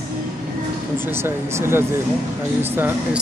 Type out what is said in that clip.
Entonces ahí se las dejo, ahí está.